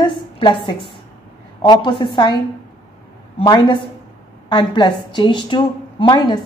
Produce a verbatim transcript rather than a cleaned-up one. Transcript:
Plus six. Opposite sign minus and plus change to minus.